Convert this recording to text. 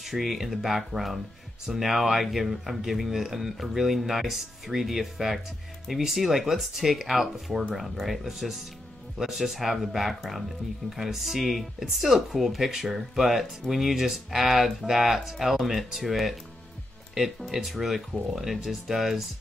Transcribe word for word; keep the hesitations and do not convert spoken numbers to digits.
Tree in the background. So now I give, I'm giving the, a really nice three D effect. If you see, like, let's take out the foreground, right? Let's just, let's just have the background, and you can kind of see it's still a cool picture, but when you just add that element to it, it it's really cool, and it just does.